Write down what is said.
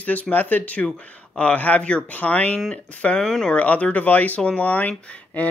This method to have your PinePhone or other device online.